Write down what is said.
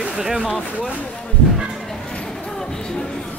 Vraiment froid.